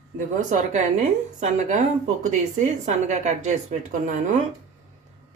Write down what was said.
ఇదిగో సొరకాయని సన్నగా పొక్కు తీసి సన్నగా కట్ చేసి పెట్టుకున్నాను.